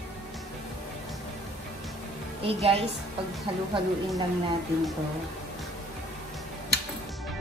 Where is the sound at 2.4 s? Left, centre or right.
Centre.